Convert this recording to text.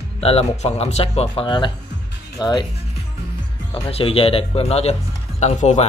Đây là một phần âm sắc và phần này. Đấy, có cái sự dày đẹp của em nó chưa? Tăng phô vàng.